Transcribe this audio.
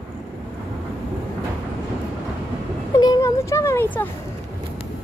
I'm going on the travelator.